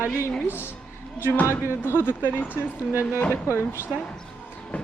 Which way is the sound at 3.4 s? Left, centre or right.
Left.